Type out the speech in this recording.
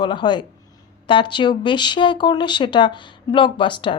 বলা হয়। তার চেয়েও বেশি আয় করলে সেটা ব্লকবাস্টার।